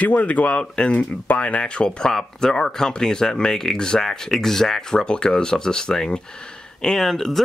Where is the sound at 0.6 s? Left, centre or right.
Left.